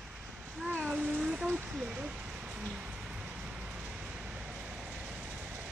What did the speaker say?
ไม่อันนี้ไม่ต้องเขียน